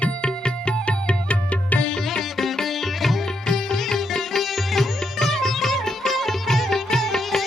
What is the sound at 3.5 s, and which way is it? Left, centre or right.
Sitar, centre.